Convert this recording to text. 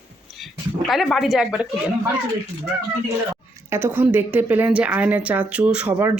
তাহলে বাড়ি যায় একবারে খুলে। এতক্ষণ দেখতে পেলেন যে আয়নের চাচু সবার।